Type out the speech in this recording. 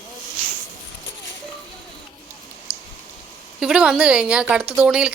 ഇവിടെ വന്നു കഴിഞ്ഞാൽ കടത്ത് തോണിയിൽ.